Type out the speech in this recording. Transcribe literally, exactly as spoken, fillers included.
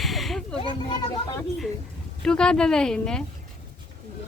টুকা দেবে হেনে।